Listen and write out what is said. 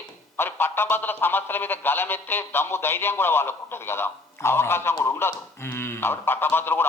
మరి పట్టభద్రుల సమస్యల మీద గలమెత్తే దమ్ము ధైర్యం కూడా వాళ్ళకు ఉంటుంది కదా, అవకాశం కూడా ఉండదు. కాబట్టి పట్టభద్రులు కూడా.